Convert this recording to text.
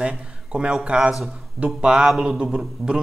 Né? Como é o caso do Pablo, do Bruno.